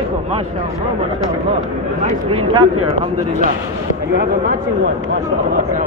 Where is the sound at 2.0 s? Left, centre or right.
Right.